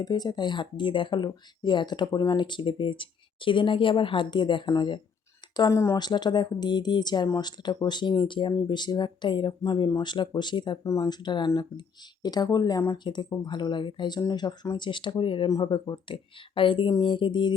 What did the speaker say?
পেয়েছে, তাই হাত দিয়ে দেখালো যে এতটা পরিমাণে খিদে পেয়েছে। খিদে নাকি আবার হাত দিয়ে দেখানো যায়। তো আমি মশলাটা দেখো দিয়ে দিয়েছি আর মশলাটা কষিয়ে নিয়েছি। আমি বেশিরভাগটা এরকমভাবে মশলা কষিয়ে তারপর মাংসটা রান্না করি। এটা করলে আমার খেতে খুব ভালো লাগে, তাই জন্য সবসময় চেষ্টা করি এরমভাবে করতে। আর এদিকে মেয়েকে দিয়ে।